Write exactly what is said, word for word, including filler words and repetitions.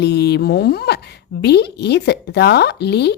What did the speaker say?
மும் B is தா லி.